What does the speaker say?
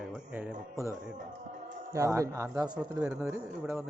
7:30 വരെ ഉണ്ടാവും. രാവിലെ ആനന്ദാശ്രമത്തിൽ വരുന്നവർ ഇവിടെ വന്ന്.